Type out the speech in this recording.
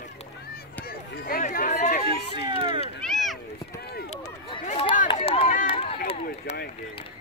Good job, Julia. Cowboys Giant game.